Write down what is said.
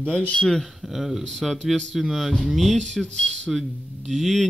Дальше, соответственно, месяц, день.